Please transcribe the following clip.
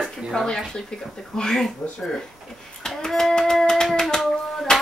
Could probably actually pick up the chords. What's your